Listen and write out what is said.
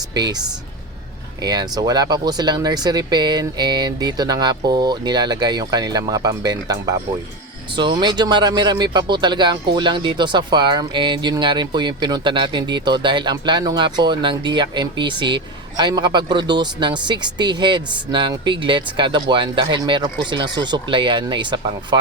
Space. Ayan, so wala pa po silang nursery pen and dito na nga po nilalagay yung kanilang mga pambentang baboy. So medyo marami-rami pa po talaga ang kulang dito sa farm and yun nga rin po yung pinunta natin dito dahil ang plano nga po ng DIAC MPC ay makapag-produce ng 60 heads ng piglets kada buwan dahil meron po silang susuplayan na isa pang farm.